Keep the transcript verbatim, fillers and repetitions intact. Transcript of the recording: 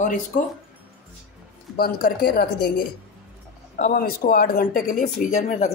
और इसको बंद करके रख देंगे। अब हम इसको आठ घंटे के लिए फ्रीजर में रख।